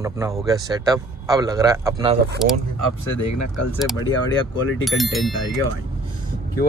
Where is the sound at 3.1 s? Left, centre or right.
Left.